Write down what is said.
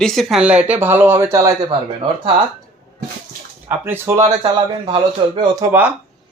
DC fan লাইটে ভালোভাবে চালাইতে পারবেন। অর্থাৎ আপনি সোলারে চালাবেন ভালো চলবে, অথবা